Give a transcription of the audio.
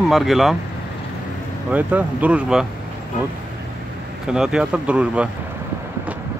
Маргилан. А это Дружба. Вот. Кинотеатр «Дружба».